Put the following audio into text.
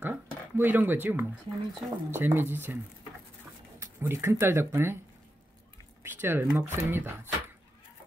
뭐 이런 거지 뭐. 재미죠. 재미지 재미. 우리 큰딸 덕분에 피자를 먹습니다. 지금.